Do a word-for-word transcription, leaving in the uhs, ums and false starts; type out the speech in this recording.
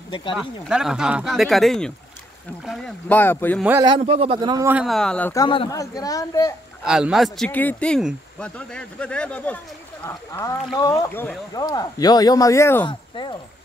De cariño. Dale, Ajá, de cariño. Vaya, pues yo me voy a alejar un poco para que no me mojen la, las cámaras. Más grande al más chiquitín. Va, entonces, después de él, vamos. Ah, no. Yo, yo. Yo, yo más viejo. Teo.